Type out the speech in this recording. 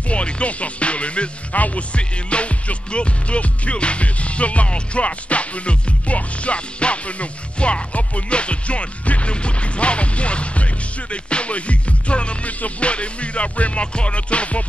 40, don't start spilling it. I was sitting low, just up, up, killing it. The laws try stopping us, buckshots popping them. Fire up another joint, hitting them with these hollow points. Make sure they feel the heat, turn them into bloody meat. I ran my car and turn up.